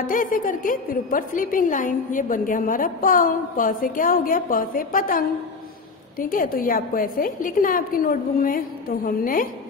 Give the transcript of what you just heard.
ऐसे करके, फिर ऊपर स्लीपिंग लाइन, ये बन गया हमारा प। प से क्या हो गया? प से पतंग। ठीक है, तो ये आपको ऐसे लिखना है आपकी नोटबुक में। तो हमने।